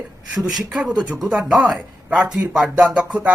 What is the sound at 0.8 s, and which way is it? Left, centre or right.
Speech, centre.